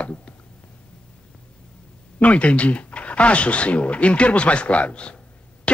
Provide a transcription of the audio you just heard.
Não entendi. Acho, senhor, em termos mais claros, que